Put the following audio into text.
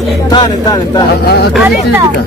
Taane taane taane. Akkasitti miti.